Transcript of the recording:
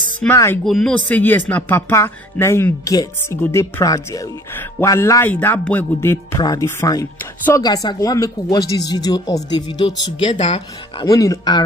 Smile, e go know say yes, na papa na him get. E go dey proud. Wallahi, that boy go dey proud, e fine. So guys, I go wan make we watch this video of Davido together when he.